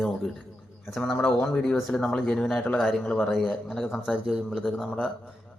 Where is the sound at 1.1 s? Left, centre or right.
Centre.